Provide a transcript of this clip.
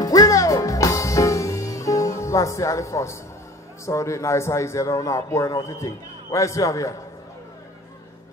We know. Last year the first. So do it nice and easy, I don't not boring out the thing. What else you have here?